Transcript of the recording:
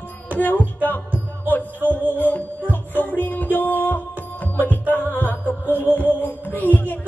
แล้วกับอดสู สุรินโย มันกล้ากับกู ใจเย็นๆ